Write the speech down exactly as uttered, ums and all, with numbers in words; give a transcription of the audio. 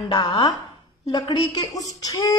लकड़ी के उस।